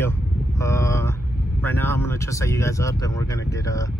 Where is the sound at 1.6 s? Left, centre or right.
Centre.